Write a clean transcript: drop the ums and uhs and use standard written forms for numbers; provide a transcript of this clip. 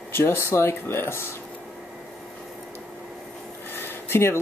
Just like this. So you have a